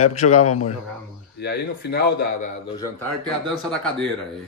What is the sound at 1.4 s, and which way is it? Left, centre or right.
A man's voice, left.